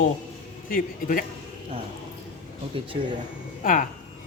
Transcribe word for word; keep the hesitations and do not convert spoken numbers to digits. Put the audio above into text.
ที่ไอตัวเนี้ย อ่าต้องติดชื่อใช่ไหม อ่า